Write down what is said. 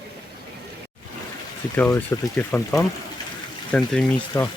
Цікавий все-таки фонтан в центрі міста.